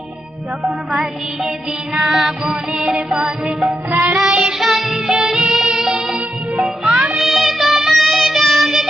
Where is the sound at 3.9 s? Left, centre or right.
Right.